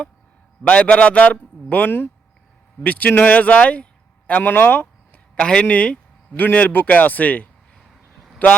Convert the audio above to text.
ভাই বেড়াদার বোন বিচ্ছিন্ন হয়ে যায়, এমনও কাহিনী দুনিয়ার বুকে আছে। তো।